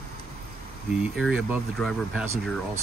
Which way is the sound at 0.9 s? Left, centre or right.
Centre.